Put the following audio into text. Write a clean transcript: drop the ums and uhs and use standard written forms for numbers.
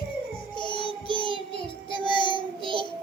എനിക്കിത് ഇഷ്ടമായി.